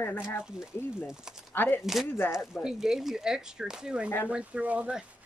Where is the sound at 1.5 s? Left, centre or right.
Left.